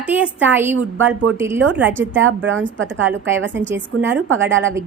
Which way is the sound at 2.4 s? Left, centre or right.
Right.